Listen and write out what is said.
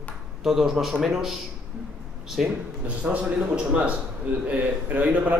Todos más o menos, ¿sí? Nos estamos saliendo mucho más, pero hay una palabra.